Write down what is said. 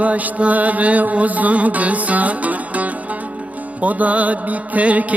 Saçları uzun kısa, o da bir terk.